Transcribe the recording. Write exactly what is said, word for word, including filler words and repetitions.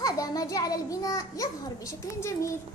هذا ما جعل البناء يظهر بشكل جميل.